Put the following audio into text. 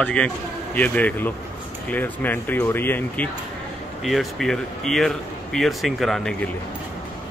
पहुंच गए, ये देख लो क्लेयर्स में एंट्री हो रही है इनकी ईयर पियर्सिंग कराने के लिए।